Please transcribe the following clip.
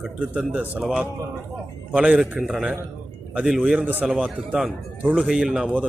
கற்றுத்தந்த ஸலவாத் பல இருக்கின்றன. அதில் உயர்ந்த ஸலவாத்து தான் தொழுகையில் நாம் ஓத.